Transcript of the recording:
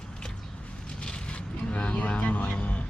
ล้างล้างหน่อย